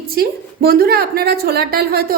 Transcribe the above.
বন্ধুরা, আপনারা ছোলার ডাল হয়তো